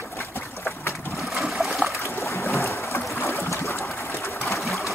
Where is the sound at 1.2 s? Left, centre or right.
Centre.